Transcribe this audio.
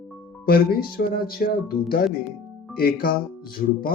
परमेश्वराच्या दूताने एका झुडपात.